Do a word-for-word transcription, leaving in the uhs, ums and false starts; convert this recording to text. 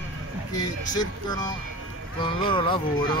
che cercano con il loro lavoro.